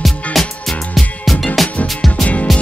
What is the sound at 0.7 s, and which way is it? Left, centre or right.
Music, centre.